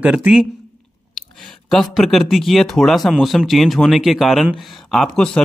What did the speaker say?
प्रकृति कफ प्रकृति की है, थोड़ा सा मौसम चेंज होने के कारण आपको सर।